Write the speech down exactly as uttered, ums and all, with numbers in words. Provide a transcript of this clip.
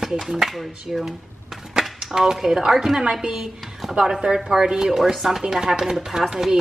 Taking towards you. Okay, the argument might be about a third party or something that happened in the past. Maybe.